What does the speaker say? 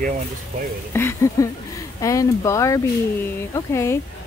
Get one, just play with it. And Barbie. Okay.